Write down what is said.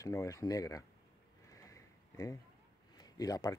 No es negra, ¿eh? Y la parte